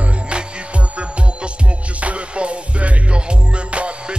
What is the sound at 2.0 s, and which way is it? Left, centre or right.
Music, right.